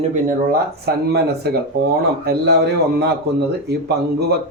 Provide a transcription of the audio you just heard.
പിന്നിലുള്ള സന്മനസ്സുകൾ. ഓണം എല്ലാവരെയും ഒന്നാക്കുന്നത് ഈ.